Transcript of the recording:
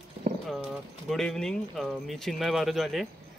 Good evening, me Chinmay Barudwale.